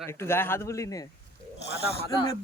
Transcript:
একটু গায়ে হাত বুলি নে। মাদা মাদা।